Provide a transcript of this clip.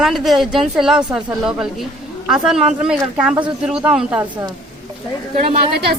అలాంటి జెంట్స్ ఎలా వస్తారు సార్ లోపలికి? ఆ సార్ మాత్రమే ఇక్కడ క్యాంపస్ తిరుగుతూ ఉంటారు సార్. ఇక్కడ మాకైతే.